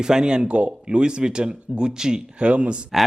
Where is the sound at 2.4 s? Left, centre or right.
Right.